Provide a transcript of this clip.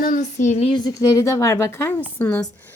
Sihirli yüzükleri de var, bakar mısınız?